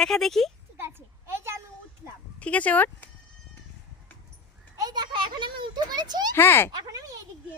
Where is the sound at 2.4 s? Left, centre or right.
Centre.